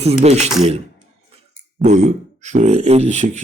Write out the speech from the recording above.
35 diyelim. Boyu şuraya 58.